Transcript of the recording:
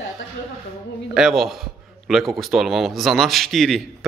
Evo, glej, koliko stolov imamo, za nas štiri.